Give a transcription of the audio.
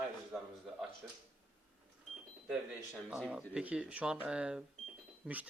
Ayırıcılarımızı da açıp devre işlemimizi bitiriyoruz. Peki şu an müşteri